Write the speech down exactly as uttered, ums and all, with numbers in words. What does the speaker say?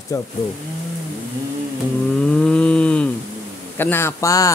Bro. Hmm. Kenapa?